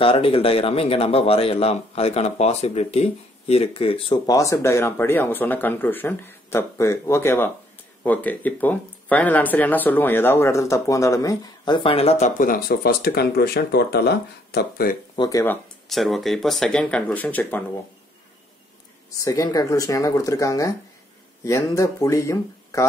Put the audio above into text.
கரடிகள் டயக்ராமை இங்க நம்ம வரையலாம், அதுக்கான பாசிபிலிட்டி இருக்கு. So possible diagram படி அவங்க சொன்ன கன்க்ளூஷன் தப்பு. ஓகேவா? ஓகே, இப்போ ஃபைனல் ஆன்சர் என்ன சொல்லுவோம்? ஏதாவது ஒரு இடத்துல தப்பு வந்தாலுமே அது ஃபைனலா தப்பு தான். So first conclusion டோட்டலா தப்பு. ஓகேவா? சரி, ஓகே. இப்போ second conclusion check பண்ணுவோம். செகண்ட் கன்க்ளூஷன் என்ன கொடுத்துருக்காங்க? எந்த புலியும்